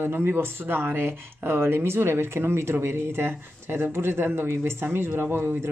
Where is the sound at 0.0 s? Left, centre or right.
Right.